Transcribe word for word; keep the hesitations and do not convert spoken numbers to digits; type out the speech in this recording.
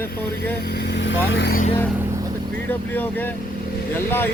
F ಅವರಿಗೆ, ಫಾರೆಸ್ಟಿಗೆ ಮತ್ತು P W ಗೆ ಎಲ್ಲ.